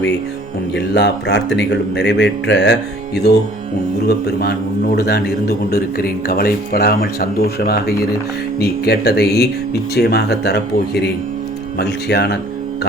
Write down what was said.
உன் எல்லா பிரார்த்தனைகளும் நிறைவேற்ற இதோ உன் முருகப்பெருமான் உன்னோடு தான் இருந்து கொண்டிருக்கிறேன். கவலைப்படாமல் சந்தோஷமாக இரு. நீ கேட்டதை நிச்சயமாக தரப்போகிறேன். மகிழ்ச்சியான.